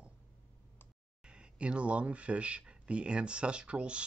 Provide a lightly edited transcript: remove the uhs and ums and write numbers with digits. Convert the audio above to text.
In lungfish, the ancestral